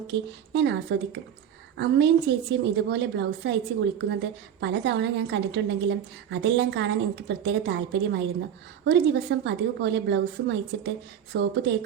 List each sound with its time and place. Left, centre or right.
0.1 s a woman's voice: right